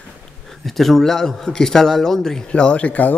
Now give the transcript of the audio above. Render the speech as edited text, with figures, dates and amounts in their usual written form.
Este es un lado, aquí está la laundry, lado secador.